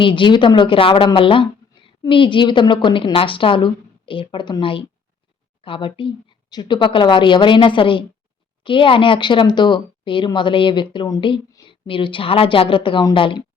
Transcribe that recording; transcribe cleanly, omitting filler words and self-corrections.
మీ జీవితంలోకి రావడం వల్ల మీ జీవితంలో కొన్ని నష్టాలు ఏర్పడుతున్నాయి. కాబట్టి చుట్టుపక్కల వారు ఎవరైనా సరే కే అనే అక్షరంతో పేరు మొదలయ్యే వ్యక్తులు ఉంటే మీరు చాలా జాగ్రత్తగా ఉండాలి.